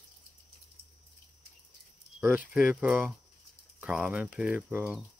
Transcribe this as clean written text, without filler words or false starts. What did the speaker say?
Earth paper, common paper.